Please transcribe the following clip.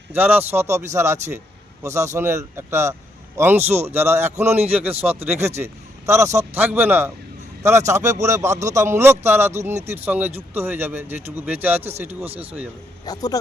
যারা সৎ অফিসার আছে, প্রশাসনের একটা অংশ যারা এখনও নিজেকে সৎ রেখেছে, তারা সৎ থাকবে না। তারা চাপে পড়ে বাধ্যতামূলক তারা দুর্নীতির সঙ্গে যুক্ত হয়ে যাবে। যেটুকু বেঁচে আছে সেটুকু শেষ হয়ে যাবে। এত টাকা।